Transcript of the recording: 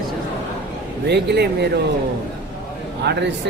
Vehicle మీరు order ఇస్తే.